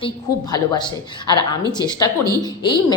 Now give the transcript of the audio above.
খুব ভালোবাসে। আর আমি চেষ্টা করি এই।